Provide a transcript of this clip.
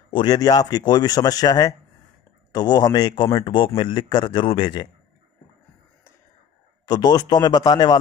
और यदि आपकी कोई भी समस्या है तो वो हमें कमेंट बॉक्स में लिखकर ज़रूर भेजें। तो दोस्तों, मैं बताने वाला।